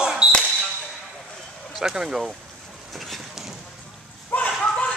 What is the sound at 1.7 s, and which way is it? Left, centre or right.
Speech, centre.